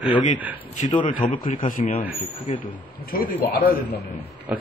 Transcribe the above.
여기 지도를 더블 클릭하시면 이렇게 크게도. 저희도 이거 알아야 된다며. 아,